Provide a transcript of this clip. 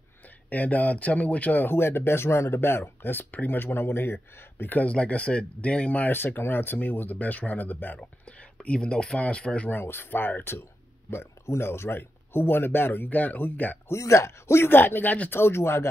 And tell me which who had the best round of the battle. That's pretty much what I want to hear. Because, like I said, Danny Myers' second round to me was the best round of the battle. Even though Fonz's first round was fire too. But who knows, right? Who won the battle? You got who you got? Who you got? Who you got, nigga? I just told you who I got.